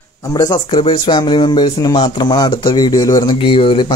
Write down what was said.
നമ്മുടെ subscribers family മെമ്പേഴ്സിന് മാത്രമാണ് അടുത്ത വീഡിയോയിൽ വരുന്ന ഗീവ്.